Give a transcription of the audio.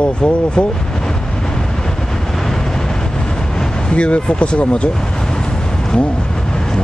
호호. 이게 왜 포커스가 맞아? 어?